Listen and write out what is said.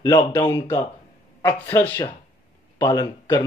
Lockdown का अक्षरशः पालन करना।